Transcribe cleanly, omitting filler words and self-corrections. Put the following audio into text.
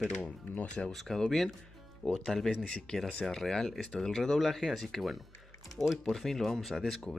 pero no se ha buscado bien, o tal vez ni siquiera sea real esto del redoblaje, así que bueno, hoy por fin lo vamos a descubrir.